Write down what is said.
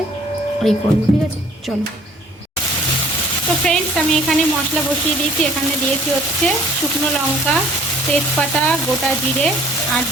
এই করবো, ঠিক আছে, চলো। তো ফ্রেন্ডস, আমি এখানে মশলা বসিয়ে দিয়েছি। এখানে দিয়েছি হচ্ছে শুকনো লঙ্কা, তেজপাতা, গোটা জিরে আর